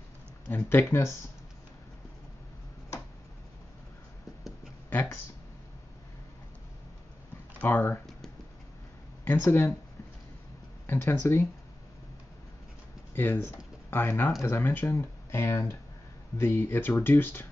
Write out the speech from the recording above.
And thickness X. Our incident intensity is I naught, as I mentioned, and its reduced